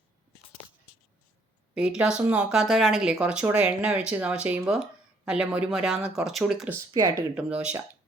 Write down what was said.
Weight loss ഒന്നും നോക്കാത്തവരാണെങ്കിലേ കുറച്ചുകൂടെ എണ്ണ ഒഴിച്ച് നമ്മൾ ചെയ്യുമ്പോൾ നല്ല മൊരുമൊരാന്ന് കുറച്ചുകൂടി ക്രിസ്പി ആയിട്ട് കിട്ടും ദോശ.